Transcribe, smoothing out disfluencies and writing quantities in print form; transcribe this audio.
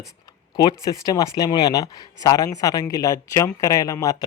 Coach system असल्यामुळे ना Sarang सारंगीला jump करायला मात्र.